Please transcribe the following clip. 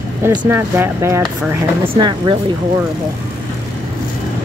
And it's not that bad for him. It's not really horrible.